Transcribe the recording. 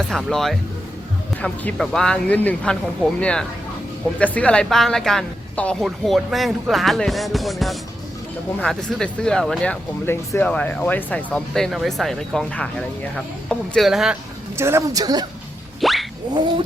300ทำคลิปแบบว่าเงิน 1,000 ของผมเนี่ย ผมจะซื้ออะไรบ้างละกัน ต่อโหดๆแม่งทุกร้านเลยนะทุกคนครับแต่ผมหาจะซื้อแต่เสื้อวันเนี้ยผมเล็งเสื้อไว้เอาไว้ใส่ซ้อมเต้นเอาไว้ใส่ไปกองถ่ายอะไรอย่างเงี้ยครับผมเจอแล้วฮะผมเจอแล้วผมเจอแล้ว โอ้